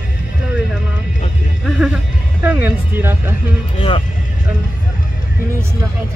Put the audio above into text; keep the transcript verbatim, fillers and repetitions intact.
Gloryhammer. Okay. Hören wir uns die noch an. Ja. Und genießen noch ein.